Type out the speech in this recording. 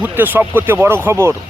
মুহূর্তে সব করতে বড় খবর।